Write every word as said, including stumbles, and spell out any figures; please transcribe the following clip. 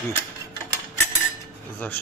За.